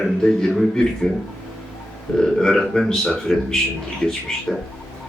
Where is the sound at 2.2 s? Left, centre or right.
Centre.